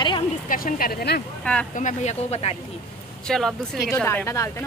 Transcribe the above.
अरे हम डिस्कशन कर रहे थे ना, हाँ, तो मैं भैया को बता रही थी। चलो अब दूसरी जगह जो डालडा डालते हैं ना।